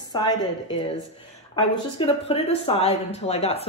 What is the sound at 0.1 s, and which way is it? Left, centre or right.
A woman's voice, centre.